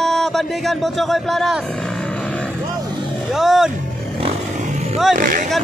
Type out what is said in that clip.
Bandigan, Butchocoy Planas. Yun. Oy, Bandigan.